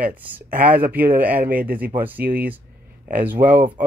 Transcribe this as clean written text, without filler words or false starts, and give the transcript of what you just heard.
Has appeared in the animated Disney Plus series, as well as